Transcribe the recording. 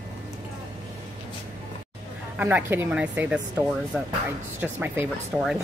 I'm not kidding when I say this store is it's just my favorite store. I